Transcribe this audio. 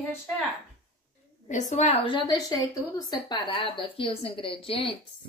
Recheado. Pessoal, já deixei tudo separado aqui, os ingredientes.